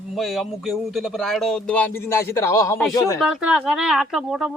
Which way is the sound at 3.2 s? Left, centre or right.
Centre.